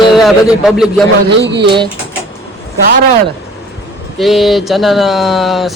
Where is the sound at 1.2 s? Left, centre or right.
Right.